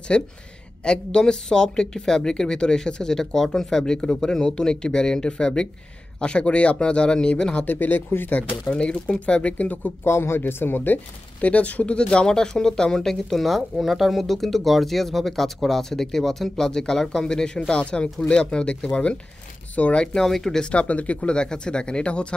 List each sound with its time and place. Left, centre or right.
0.1 s speech: left
7.6 s speech: left
8.6 s speech: left
10.0 s speech: left
10.4 s speech: left
11.4 s speech: left
12.0 s speech: left
13.6 s speech: centre; by 20.1 s left
20.2 s speech: centre
20.7 s speech: left